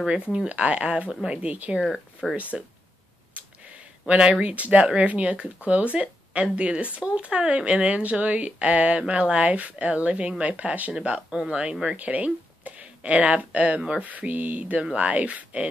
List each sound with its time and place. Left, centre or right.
0.5 s speech: right
2.2 s speech: centre
4.1 s speech: right
12.0 s speech: right
14.0 s speech: right